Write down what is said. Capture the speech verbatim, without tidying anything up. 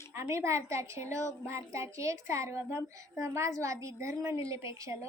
आम्ही भारताचे लोक, भारताची एक सार्वभौम, समाजवादी, धर्मनिरपेक्ष.